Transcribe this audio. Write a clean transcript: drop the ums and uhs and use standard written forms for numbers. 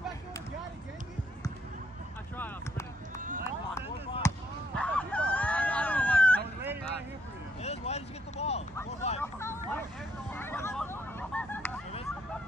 I tried. I was ready. I don't know why. Why did you get the ball? 4-5.